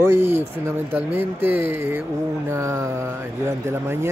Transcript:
Hoy fundamentalmente durante la mañana.